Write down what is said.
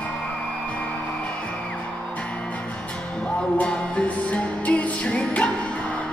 I walk this empty street.